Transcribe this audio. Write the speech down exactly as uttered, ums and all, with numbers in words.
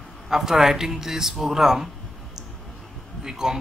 After writing this program, we